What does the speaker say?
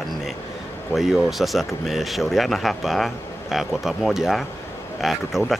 4. Kwa hiyo sasa tumeshauriana hapa kwa pamoja tutaunda.